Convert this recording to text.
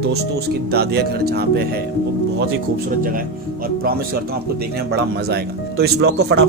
दोस्तों उसकी दादी का घर जहाँ पे है वो बहुत ही खूबसूरत जगह है और प्रॉमिस करता हूँ आपको देखने में बड़ा मजा आएगा। तो इस ब्लॉग को फटाफट।